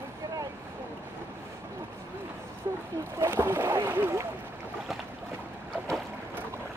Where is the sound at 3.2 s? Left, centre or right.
Right.